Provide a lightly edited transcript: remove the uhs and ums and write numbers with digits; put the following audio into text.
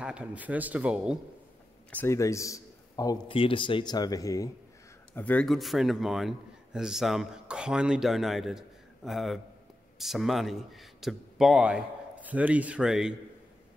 Happened. First of all, see these old theatre seats over here? A very good friend of mine has kindly donated some money to buy 33